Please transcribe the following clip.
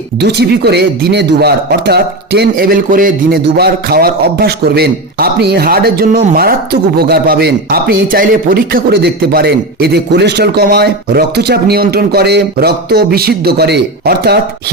দু চিপি করে দিনে দুবার, অর্থাৎ 10 ml করে দিনে দুবার খাওয়ার অভ্যাস করবেন। আপনি হার্টের জন্য মারাত্মক উপকার পাবেন। আপনি চাইলে পরীক্ষা করে দেখতে পারেন। এতে কোলেস্ট্রল কমায়, রক্তচাপ নিয়ন্ত্রণ করে, রক্ত বিশুদ্ধ করে, অর্থাৎ।